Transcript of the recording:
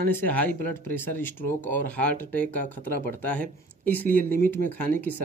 खाने से high blood pressure, stroke और हार्ट अटैक का खतरा बढ़ता है, इसलिए लिमिट में खाने की।